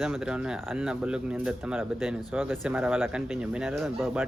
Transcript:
મિત્રો, અને આજના બ્લોગની અંદર તમારા બધાનું સ્વાગત છે. મારા વાલા કન્ટિન્યુ બિના રહેતો. બહુ.